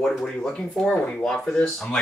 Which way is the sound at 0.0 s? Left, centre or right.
Centre.